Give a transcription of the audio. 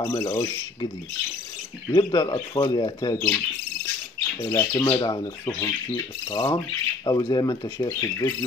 عمل عش جديد. بيبدأ الأطفال يعتادوا الاعتماد على نفسهم في الطعام، أو زي ما انت شايف في الفيديو.